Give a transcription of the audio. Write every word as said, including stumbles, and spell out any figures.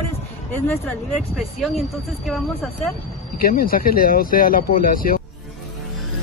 Es nuestra libre expresión y entonces, ¿qué vamos a hacer? ¿Y qué mensaje le da usted a la población?